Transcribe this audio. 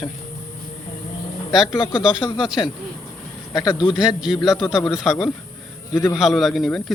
1,10,000 চাচ্ছেন। একটা দুধের জিবলা তোতাপুরি ছাগল, যদি ভালো লাগে নেবেন।